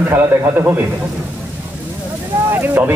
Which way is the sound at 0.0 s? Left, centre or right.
Right.